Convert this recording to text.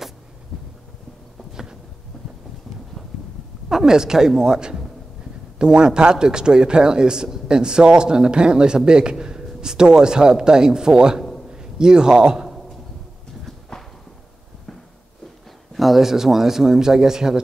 I miss Kmart. The one on Patrick Street apparently is in Charleston. Apparently it's a big storage hub thing for U-Haul. Now this is one of those rooms I guess you have to